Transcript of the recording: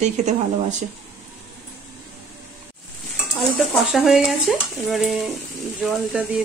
খেতে ভালোবাসে। আলুটা কষা হয়ে গেছে, এবারে জলটা দিয়ে।